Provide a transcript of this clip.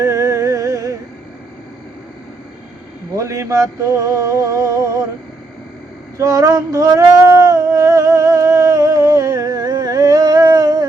বলি মা তোর চরণ ধরে।